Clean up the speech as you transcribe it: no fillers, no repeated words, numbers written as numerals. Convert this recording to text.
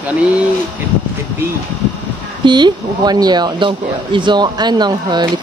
P, one year. Donc ils ont un an, les.